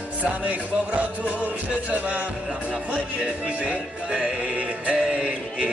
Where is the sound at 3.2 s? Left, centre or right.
Right.